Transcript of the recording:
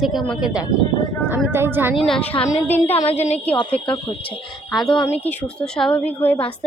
থেকে আমাকে দেখে। আমি তাই জানি না সামনের দিনটা আমার জন্য কী অপেক্ষা করছে। আদৌ আমি কি সুস্থ স্বাভাবিক হয়ে বাঁচতে।